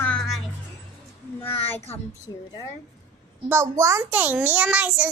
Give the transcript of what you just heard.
My computer. But one thing, me and my sister.